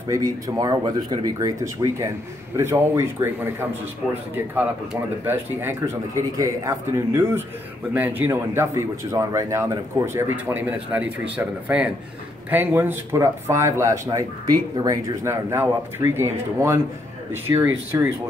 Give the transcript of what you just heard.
Maybe tomorrow. Weather's going to be great this weekend, but it's always great when it comes to sports to get caught up with one of the best. He anchors on the KDKA Afternoon News with Mangino and Duffy, which is on right now. And then, of course, every 20 minutes, 93.7 The Fan. Penguins put up 5 last night, beat the Rangers, now up 3-1. The series will